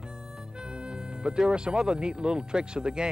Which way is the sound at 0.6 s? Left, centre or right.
Right.